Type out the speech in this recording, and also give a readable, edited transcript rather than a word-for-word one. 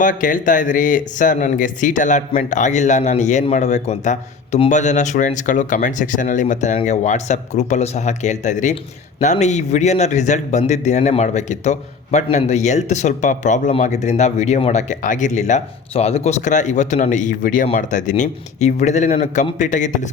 ಕೇಳ್ತಾ ಇದ್ರಿ, ಸರ್ ನನಗೆ ಸೀಟ್ ಅಲಾಟ್ಮೆಂಟ್ ಆಗಿಲ್ಲ, ನಾನು ಏನು ಮಾಡಬೇಕು ಅಂತ. ತುಂಬ ಜನ ಸ್ಟೂಡೆಂಟ್ಸ್ಗಳು ಕಮೆಂಟ್ ಸೆಕ್ಷನಲ್ಲಿ ಮತ್ತು ನನಗೆ ವಾಟ್ಸಪ್ ಗ್ರೂಪಲ್ಲೂ ಸಹ ಕೇಳ್ತಾ ಇದ್ರಿ. ನಾನು ಈ ವಿಡಿಯೋನ ರಿಸಲ್ಟ್ ಬಂದಿದ್ದ ದಿನನೇ ಮಾಡಬೇಕಿತ್ತು, ಬಟ್ ನಂದು ಹೆಲ್ತ್ ಸ್ವಲ್ಪ ಪ್ರಾಬ್ಲಮ್ ಆಗಿದ್ದರಿಂದ ವಿಡಿಯೋ ಮಾಡೋಕ್ಕೆ ಆಗಿರಲಿಲ್ಲ. ಸೊ ಅದಕ್ಕೋಸ್ಕರ ಇವತ್ತು ನಾನು ಈ ವಿಡಿಯೋ ಮಾಡ್ತಾಯಿದ್ದೀನಿ. ಈ ವಿಡಿಯೋದಲ್ಲಿ ನಾನು ಕಂಪ್ಲೀಟಾಗಿ ತಿಳಿಸ್.